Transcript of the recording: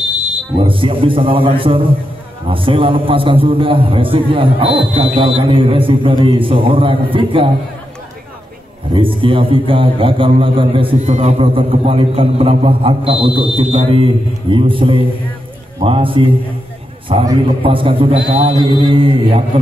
Bersiap di sana lakukan serve. Nasela lepaskan sudah resipnya. Oh, gagal kali resip dari seorang Vika. Rizky Afika gagal melakukan resip saudara penonton, kembalikan menambah angka untuk tim dari Yusle. Masih Sari lepaskan sudah kali ini yang.